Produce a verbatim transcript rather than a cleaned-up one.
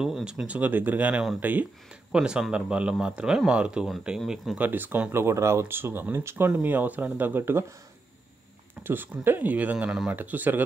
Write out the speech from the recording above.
ఇంచుమించుగా దగ్గరగానే ఉంటాయి, కొన్ని సందర్భాల్లో మాత్రమే మారుతూ ఉంటాయి. మీకు ఇంకా డిస్కౌంట్లో కూడా రావచ్చు, గమనించుకోండి. మీ అవసరానికి తగ్గట్టుగా చూసుకుంటే ఈ విధంగా అనమాట. చూశారు కదా.